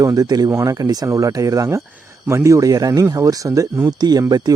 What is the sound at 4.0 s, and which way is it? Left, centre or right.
Speech, right.